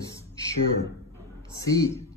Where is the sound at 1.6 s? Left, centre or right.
Centre.